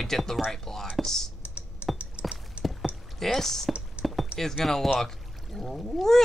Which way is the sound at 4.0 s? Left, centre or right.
Centre.